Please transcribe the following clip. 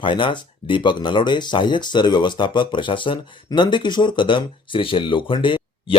Finance Deepak Nalawade, सहाय्यक सरव्यवस्थापक प्रशासन नंदकिशोर कदम, श्रीशैल लोखंडे.